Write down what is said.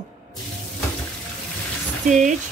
Stitch.